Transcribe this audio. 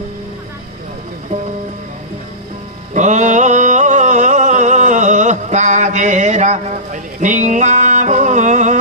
O, pagera ningwabu.